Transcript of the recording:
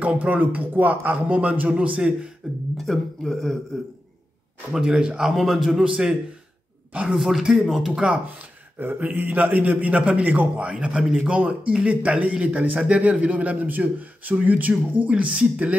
Comprend le pourquoi Armand Manziono s'est, comment dirais-je, Armand Manziono s'est pas révolté, mais en tout cas, il n'a pas mis les gants, quoi. Il n'a pas mis les gants. Il est allé, il est allé. Sa dernière vidéo, mesdames et messieurs, sur YouTube, où il cite les